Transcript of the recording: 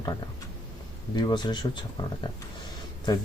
টাকা, 2 বছরের সুদ 56 টাকা। তাই।